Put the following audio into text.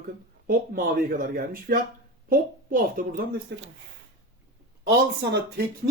Bakın hop maviye kadar gelmiş fiyat. Hop bu hafta buradan destek almış. Al sana teknik.